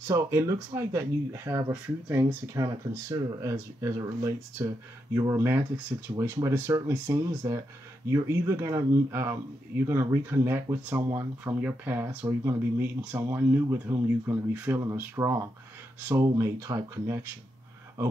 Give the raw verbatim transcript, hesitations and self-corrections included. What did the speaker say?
So it looks like that you have a few things to kind of consider as, as it relates to your romantic situation, but it certainly seems that you're either gonna, um, you're gonna reconnect with someone from your past, or you're gonna be meeting someone new with whom you're gonna be feeling a strong soulmate type connection.